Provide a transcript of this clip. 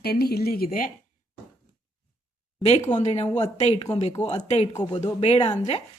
10 ಇಲ್ಲಿಗಿದೆ. ಬೇಕು ಅಂದರೆ ನಾವು 10 ಇಟ್ಕೊಬೇಕು, 10 ಇಟ್ಕೋಬೋದು. ಬೇಡ ಅಂದರೆ.